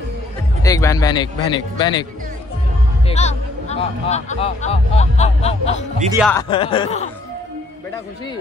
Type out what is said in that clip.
एक बहन बहन एक बहन एक बहन एक एक। दीदी आ। बेटा खुशी।